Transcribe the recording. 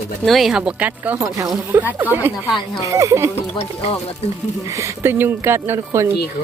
ນ້ອຍ ເຮົາບໍ່ກັດກໍຮອດເຮົາ ບໍ່ກັดก็หักหน้าผากเฮาบ่มีบ่อนสิออกแล้ว ตุยุงกัดเนาะทุกคน กี้คือ